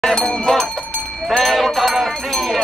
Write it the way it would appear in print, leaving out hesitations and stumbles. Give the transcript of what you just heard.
Un vot de eutanasie.